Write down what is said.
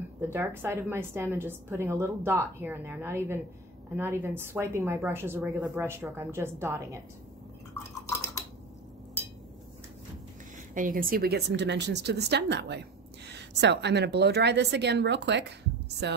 The dark side of my stem and just putting a little dot here and there. I'm not even swiping my brush as a regular brush stroke. I'm just dotting it. And you can see we get some dimensions to the stem that way. So I'm going to blow dry this again real quick. So.